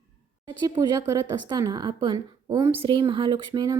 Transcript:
त्याची पूजा करत असताना आपण ओम श्री महालक्ष्मी.